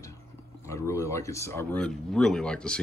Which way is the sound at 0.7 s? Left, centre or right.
Centre.